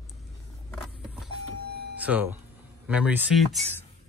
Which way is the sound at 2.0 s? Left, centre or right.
Centre.